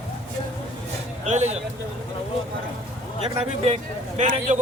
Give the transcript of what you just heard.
જોઈ લેજો. એક નાખી, બે બે નાખજો.